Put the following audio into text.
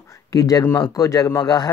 को जगमगाहट।